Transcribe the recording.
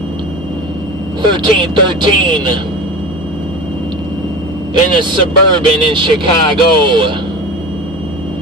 1313 in the suburban in Chicago.